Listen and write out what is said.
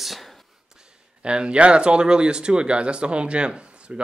And yeah, that's all there really is to it, guys. That's the home gym.